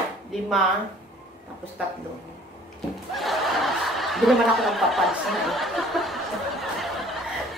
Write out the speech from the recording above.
Lima, tapos tatlo. Hindi naman ako nagpapads na eh.